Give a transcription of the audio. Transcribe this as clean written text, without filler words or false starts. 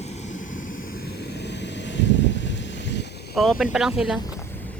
Open pa lang sila.